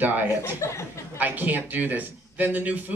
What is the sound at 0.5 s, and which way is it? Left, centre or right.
Speech, left.